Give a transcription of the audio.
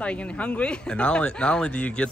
Started getting hungry. And not only do you get